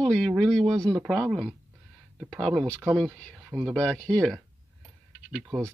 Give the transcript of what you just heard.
Really wasn't the problem. The problem was coming from the back here, because